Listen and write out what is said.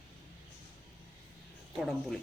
കുടംപുളി.